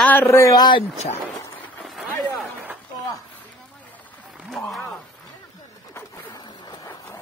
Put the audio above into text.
La revancha.